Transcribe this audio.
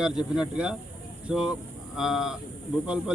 గారు చెప్పినట్టుగా సో భూపాలపల్లి.